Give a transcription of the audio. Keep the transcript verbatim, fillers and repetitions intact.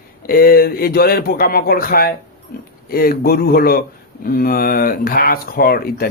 এ জলের পোকামাকড় খায়, এ গরু হলো ঘাস, খড় ইত্যাদি।